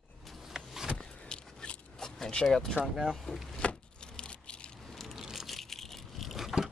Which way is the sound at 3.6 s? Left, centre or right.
Left.